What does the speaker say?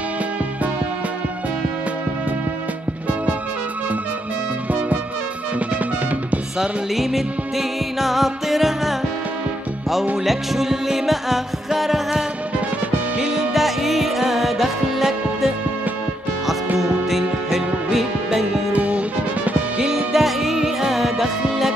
صار لي مدي ناطرها، أو لك شو اللي مأخرها، كل دقيقة دخلك دق عخطوط الحلوة ببيروت، كل دقيقة دخلك.